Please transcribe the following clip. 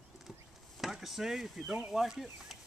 Like I say, if you don't like it,